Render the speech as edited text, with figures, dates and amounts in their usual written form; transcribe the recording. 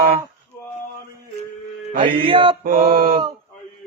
അയ്യപ്പോ.